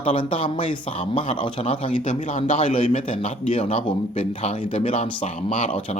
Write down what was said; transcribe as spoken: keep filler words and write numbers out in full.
ตาลันตาไม่สามารถเอาชนะทางอินเตอร์มิลานได้เลยแม้แต่นัดเดียวนะผมเป็นทางอินเตอร์มิลานสามารถเอาชนะ